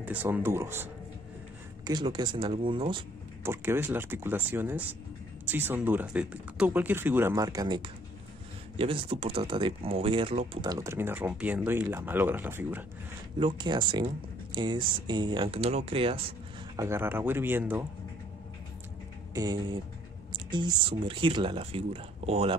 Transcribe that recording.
Son duros. ¿Qué es lo que hacen algunos? Porque ves las articulaciones, sí son duras, de cualquier figura marca NECA. Y a veces tú por tratar de moverlo, puta, lo terminas rompiendo y la malogras la figura. Lo que hacen es, aunque no lo creas, agarrar agua hirviendo y sumergirla a la figura o la